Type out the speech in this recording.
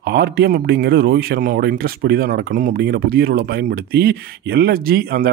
RTM அப்படிங்கிறது Rohit சர்மாவோட interest படி தான் நடக்கணும் அப்படிங்கிற புதிய ரூலை பயன்படுத்தி LSG அந்த